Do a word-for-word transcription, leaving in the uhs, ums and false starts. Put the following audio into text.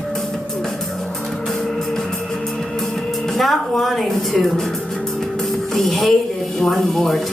Not wanting to be hated one more time.